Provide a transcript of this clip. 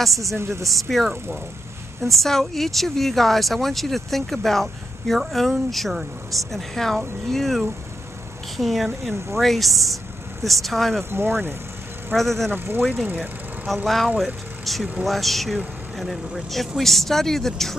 Passes into the spirit world. And so each of you guys, I want you to think about your own journeys and how you can embrace this time of mourning. Rather than avoiding it, allow it to bless you and enrich you. If we study the